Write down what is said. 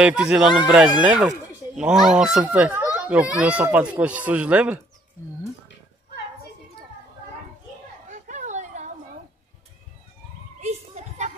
Eu pisei lá no brejo, lembra? Nossa, o pé. Meu sapato ficou sujo, lembra? Uhum. Isso aqui tá.